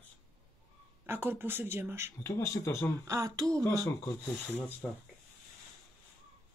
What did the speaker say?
A korpusy gdzie masz? No to właśnie to są, A tu ma. to są korpusy, nadstawki.